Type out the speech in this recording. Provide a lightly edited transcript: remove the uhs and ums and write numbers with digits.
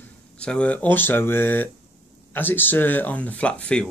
So also, as it's on the flat field,